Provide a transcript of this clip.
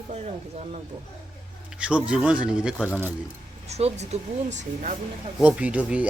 সবজি বুনছে নাকি দেখবা জানো একদিন। সবজি তো বুনছে না বুনে থাকবে। কপি টপি।